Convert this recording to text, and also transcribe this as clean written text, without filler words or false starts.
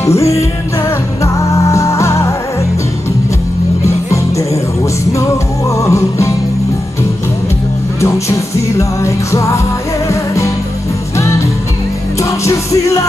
In the night, there was no one. Don't you feel like crying? Don't you feel like